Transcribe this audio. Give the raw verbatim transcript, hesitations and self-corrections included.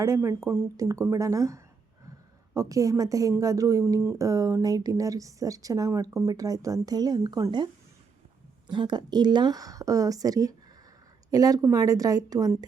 ಮಾಡ್ಕೊಂಡು ತಿನ್ಕೊಂಬಿಡೋಣ, ಓಕೆ, ಮತ್ತು ಹೇಗಾದರೂ evening night dinner sir ಚೆನ್ನಾಗಿ ಮಾಡ್ಕೊಂಬಿಟ್ರಾಯ್ತು ಅಂಥೇಳಿ ಅಂದ್ಕೊಂಡೆ. ಆಗ ಇಲ್ಲ, ಸರಿ ಎಲ್ಲರಿಗೂ ಮಾಡಿದ್ರಾಯಿತು ಅಂತ.